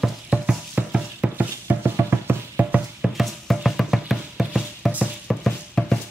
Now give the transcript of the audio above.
(no speech)